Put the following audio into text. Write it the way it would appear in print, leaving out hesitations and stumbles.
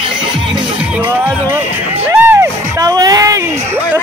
Tawing!